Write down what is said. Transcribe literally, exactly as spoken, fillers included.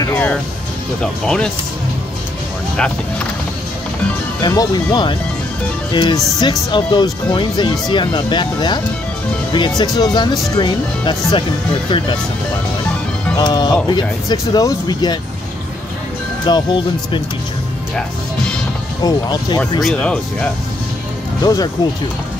Here with a bonus or nothing. And what we want is six of those coins that you see on the back of that. We get six of those on the screen. That's the second or third best symbol, by the way. Uh, we Oh, okay. get six of those. We get the hold and spin feature. Yes. Oh, I'll take three Or three of those, yes. Those are cool too.